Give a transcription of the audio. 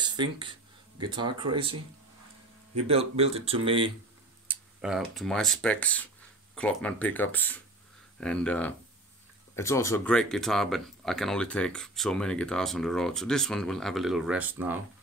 Fink, Guitar Crazy. He built it to me, to my specs, Kloppmann pickups, and it's also a great guitar, but I can only take so many guitars on the road. So this one will have a little rest now.